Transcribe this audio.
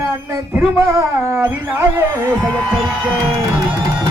அண்ணன் திருமாவின் ஆவேச எச்சரிக்கை.